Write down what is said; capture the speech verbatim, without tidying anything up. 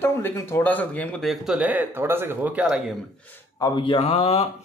हूँ, लेकिन थोड़ा सा गेम को देख तो ले, थोड़ा सा हो क्या रहा गेम में। अब यहाँ।